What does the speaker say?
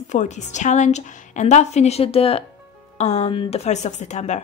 For this challenge, and I finished on the 1st of September.